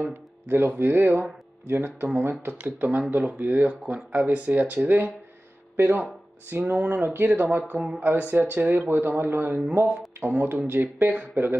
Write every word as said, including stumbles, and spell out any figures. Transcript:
De los videos. Yo en estos momentos estoy tomando los videos con A V C H D, pero si no, uno no quiere tomar con A V C H D, puede tomarlo en M O V o Motion JPEG, pero que